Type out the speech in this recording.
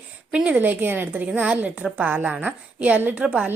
പിന്നെ ഇതിലേക്ക് ഞാൻ എടുത്തിരിക്കുന്നത് 1/2 ലിറ്റർ പാലാണ്. ഈ 1/2 ലിറ്റർ പാൽ.